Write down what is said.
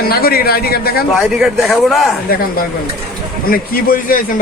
নাগরিক ID card দেখান। ID card দেখাবো না? দেখান, বার করেন। আপনি কি পরিচয় আছেন?